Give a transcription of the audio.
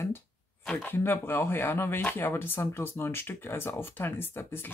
Für Kinder brauche ich auch noch welche, aber das sind bloß 9 Stück, also aufteilen ist ein bisschen